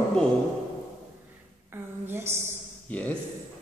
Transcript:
Ball? Yes. Yes.